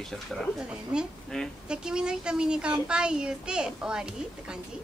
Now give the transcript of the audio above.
しちゃったら。そうだよね。ね。じゃあ君の瞳に乾杯言うて終わりって感じ。